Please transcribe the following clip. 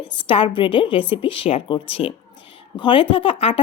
Star ব্রেডের recipe share করছি। ঘরে থাকা আটা।